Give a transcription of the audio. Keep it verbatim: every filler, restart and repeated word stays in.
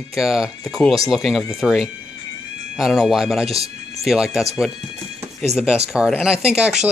Uh, the coolest looking of the three. I don't know why, but I just feel like that's what is the best card. And I think actually